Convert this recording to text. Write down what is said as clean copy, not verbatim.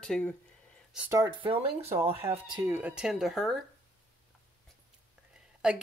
To start filming, so I'll have to attend to her.